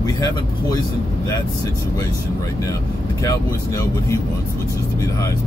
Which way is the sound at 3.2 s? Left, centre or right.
Centre.